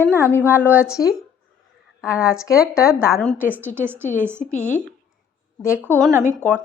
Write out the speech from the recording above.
আমি ভালো আছি। আর আজকের একটা দারুণ tasty tasty recipe দেখুন, আমি কত।